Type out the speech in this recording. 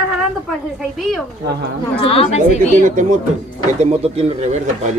Jalando para el ceibillo. Ajá. ¿Sabes qué tiene este moto? Este moto tiene reversa para